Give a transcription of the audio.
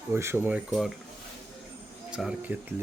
ওই সময়কার চার কেতলি।